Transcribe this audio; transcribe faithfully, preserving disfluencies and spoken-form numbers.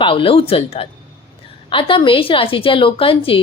पावलं उचलतात. आता मेष राशीच्या लोकांची.